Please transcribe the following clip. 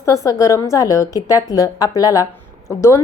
तसं गरम झालं की त्यातलं आपल्याला 2